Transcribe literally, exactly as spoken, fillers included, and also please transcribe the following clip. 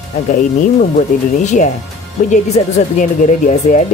Angka ini membuat Indonesia menjadi satu-satunya negara di ASEAN.